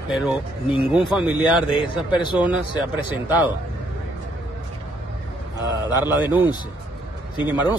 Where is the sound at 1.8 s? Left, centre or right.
Centre.